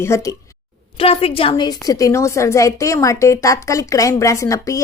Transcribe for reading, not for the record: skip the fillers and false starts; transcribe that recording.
હતી. ટ્રાફિક જામની સ્થિતિ ન સર્જાય તે માટે તાત્કાલિક ક્રાઇમ બ્રાન્ચના પીઆઈ.